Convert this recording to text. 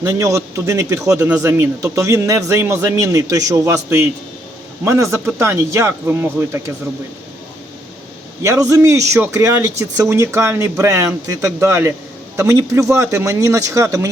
На нього туди не підходить на заміни. Тобто він не взаємозамінний, той, що у вас стоїть. У мене запитання, як ви могли таке зробити? Я розумію, що Creality — це унікальний бренд і так далі. Та мені плювати, мені начхати, мені.